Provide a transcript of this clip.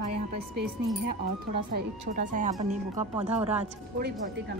यहाँ पर स्पेस नहीं है। और थोड़ा सा एक छोटा सा यहाँ पर नींबू का पौधा और आज थोड़ी बहुत ही।